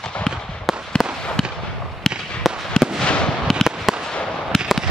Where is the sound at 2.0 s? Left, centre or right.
Centre.